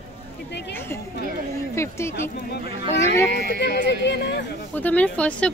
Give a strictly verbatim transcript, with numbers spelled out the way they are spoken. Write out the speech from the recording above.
कितने की? फिफ्टी की। उधर मैंने कितने मुझे किए ना? उधर मैंने फर्स्ट से।